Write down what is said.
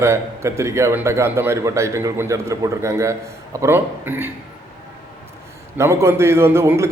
கத்திரிக்காய், வெண்டைக்காய் அந்த மாதிரிப்பட்ட ஐட்டங்கள் கொஞ்சம் இடத்துல போட்டிருக்காங்க. அப்புறம் நமக்கு வந்து இது வந்து உங்களுக்கு.